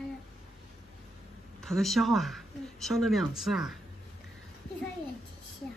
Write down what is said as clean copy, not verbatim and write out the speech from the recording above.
他在笑啊，笑了两次啊。闭上眼睛笑。